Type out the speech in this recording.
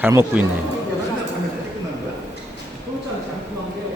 잘 먹고 있네.